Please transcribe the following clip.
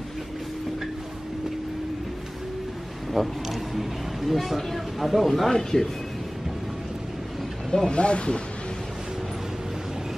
Oh. Yes, I don't like it. I don't like it.